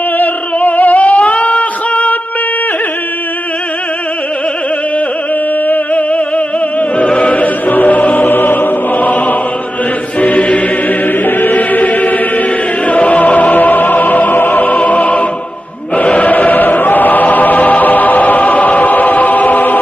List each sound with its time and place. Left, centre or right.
0.2 s music: left
5.9 s music: left
7.1 s music: left
7.3 s choir: left
8.3 s music: left
11.1 s music: left
16.0 s choir: left